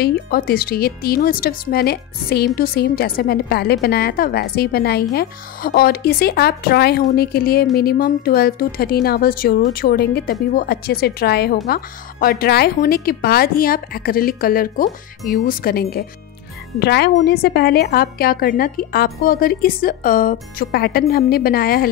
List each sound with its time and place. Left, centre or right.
0.0 s speech: left